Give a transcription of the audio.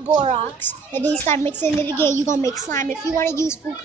Borax, and then you start mixing it again. You're gonna make slime. If you want to use food